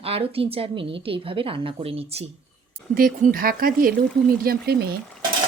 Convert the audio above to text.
আরও 3-4 মিনিট এইভাবে রান্না করে নিচ্ছি। দেখুন, ঢাকা দিয়ে low to medium ফ্লেমে।